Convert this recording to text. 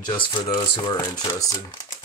Just for those who are interested.